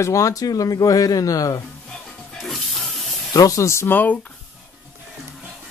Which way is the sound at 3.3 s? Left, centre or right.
Left.